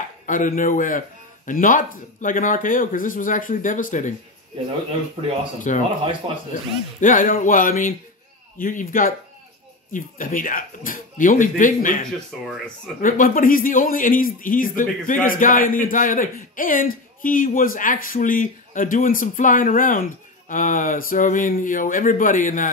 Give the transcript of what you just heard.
Out of nowhere. And not like an RKO, because this was actually devastating. Yeah, that was pretty awesome. So, a lot of high spots in this match. Yeah, I don't. Well, I mean, you've got, I mean, the only big man. Luchasaurus. But he's the only, and he's the biggest guy in the entire thing. And he was actually doing some flying around. So I mean, you know, everybody in that.